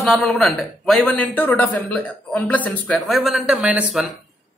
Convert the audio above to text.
Normal కూడా అంటే y1 into root of 1 plus m square. Y1 అంటే -1.